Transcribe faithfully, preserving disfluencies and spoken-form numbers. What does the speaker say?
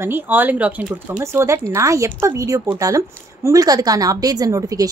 பண்ணி ஆளுங்கிற ஆப்ஷன் கொடுத்துக்கோங்க. ஸோ that நான் எப்போ வீடியோ போட்டாலும் உங்களுக்கு அதுக்கான updates and notification.